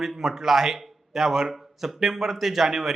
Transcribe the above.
म्हटलं आहे. त्यावर सप्टेंबर ते जानेवारी.